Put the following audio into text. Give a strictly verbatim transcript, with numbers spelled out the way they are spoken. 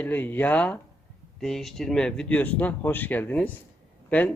Yağ değiştirme videosuna hoş geldiniz. Ben